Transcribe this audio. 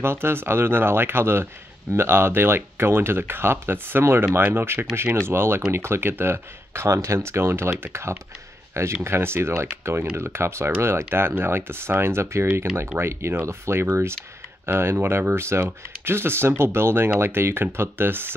About this, other than I like how they like go into the cup. That's similar to my milkshake machine as well. Like when you click it, the contents go into like the cup. As you can kind of see, they're like going into the cup. So I really like that. And I like the signs up here. You can like write, you know, the flavors and whatever. So just a simple building. I like that you can put this.